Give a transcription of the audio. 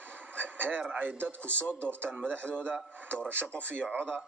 Heer ay dadku soo doortaan madaxdooda, doorasho qof iyo coda.